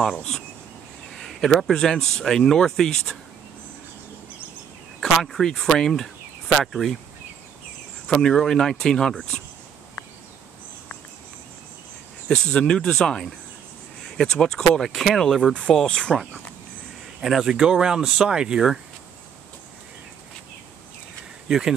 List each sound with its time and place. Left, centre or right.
0.1 s speech: centre
1.1 s speech: centre
5.2 s speech: centre
8.1 s speech: centre
12.3 s speech: centre
17.2 s speech: centre
21.5 s speech: centre